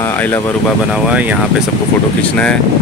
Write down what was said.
I love Aruba बना हुआ है, यहाँ पे सबको फ़ोटो खींचना है।